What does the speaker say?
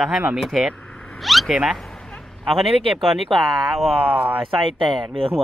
ให้หมามี test โอเคไหม เอาคันนี้ไปเก็บก่อนดีกว่าว้ายไส้แตกเรือหัว